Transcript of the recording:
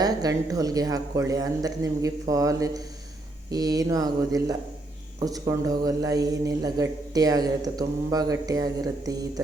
ಗಂಟು ಹೊಲಿಗೆ ಹಾಕ್ಕೊಳ್ಳಿ. ಅಂದರೆ ನಿಮಗೆ ಫಾಲ್ ಏನೂ ಆಗೋದಿಲ್ಲ, ಉಚ್ಕೊಂಡು ಹೋಗೋಲ್ಲ, ಏನಿಲ್ಲ, ಗಟ್ಟಿಯಾಗಿರುತ್ತೆ, ತುಂಬ ಗಟ್ಟಿಯಾಗಿರುತ್ತೆ ಈ ಥರ.